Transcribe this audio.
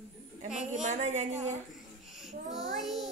Emang gimana nyanyinya?